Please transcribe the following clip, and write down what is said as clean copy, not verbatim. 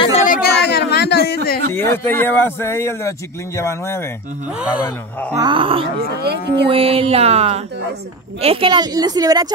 Se le quedan Armando, dice. Si este lleva 6, el de la Chiclín lleva 9. Está bueno. Huela. Es que si le hubiera